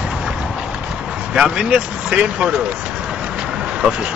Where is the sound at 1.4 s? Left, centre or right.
Right.